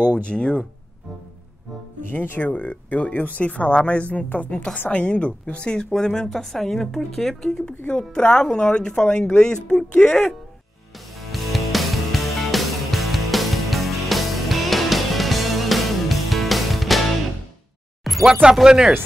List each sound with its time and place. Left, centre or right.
0.0 s speech: left
2.0 s speech: left
4.5 s speech: left
5.9 s speech: centre
11.1 s music: centre
18.2 s speech: centre